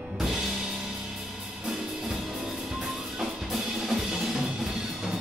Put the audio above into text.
(no speech)